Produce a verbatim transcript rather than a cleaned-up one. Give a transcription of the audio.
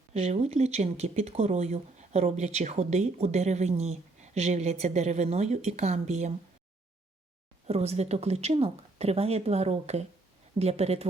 Живуть личинки під корою, роблячи ходи у деревині, живляться деревиною і камбієм. Розвиток личинок триває два роки. Для перетворення